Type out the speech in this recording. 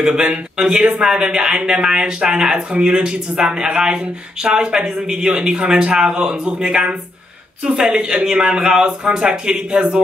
Gewinnen. Und jedes Mal, wenn wir einen der Meilensteine als Community zusammen erreichen, schaue ich bei diesem Video in die Kommentare und suche mir ganz zufällig irgendjemanden raus, kontaktiere die Person.